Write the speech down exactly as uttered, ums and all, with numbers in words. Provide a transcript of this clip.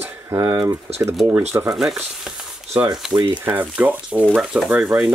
Um, let's get the boring stuff out next. So we have got all wrapped up very, very